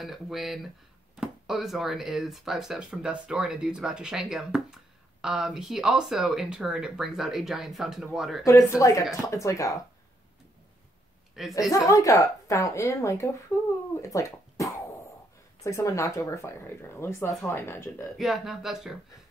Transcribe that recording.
When Ozorne is 5 steps from death's door and a dude's about to shank him, he also, in turn, brings out a giant fountain of water. But it's like a... It's not like a fountain, like a whoo. It's like a it's like someone knocked over a fire hydrant. At least that's how I imagined it. Yeah, no, that's true.